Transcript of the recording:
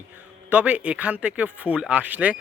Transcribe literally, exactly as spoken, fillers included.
তবে এখান থেকে ফুল আসলে।